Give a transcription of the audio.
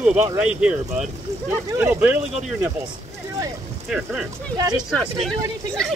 About right here, bud. It'll barely go to your nipples. Do it. Here, come here. Just trust me. Do anything.